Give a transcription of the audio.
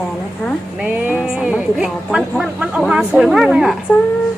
นะคะ นี่ สามารถติดต่อ เฮ้ยมันออกมาสวยมากเลยอะ จ้า